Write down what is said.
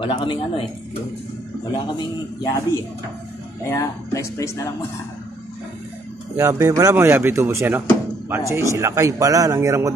Wala kaming ano eh. Wala kaming yabi eh. Kaya price-price na lang muna. Yabi pala mo, yabi tubo siya, no? Pansi, silakay pala, nangiram ko.